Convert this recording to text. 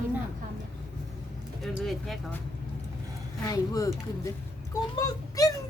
น้ำคำเนี่ย เออเลยแท้เขา ให้เวอร์ขึ้นเด้อกูมากิน